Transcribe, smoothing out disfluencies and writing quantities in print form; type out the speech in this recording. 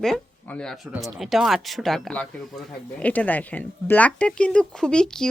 Only 800 টাকা দাম। এটাও 800 টাকা। ব্ল্যাকের উপরে থাকবে। এটা দেখেন, ব্ল্যাকটা কিন্তু খুবই।